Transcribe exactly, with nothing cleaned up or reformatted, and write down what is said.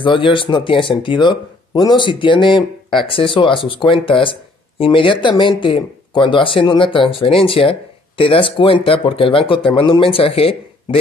Dodgers no tiene sentido. Uno, si tiene acceso a sus cuentas, inmediatamente cuando hacen una transferencia, te das cuenta porque el banco te manda un mensaje.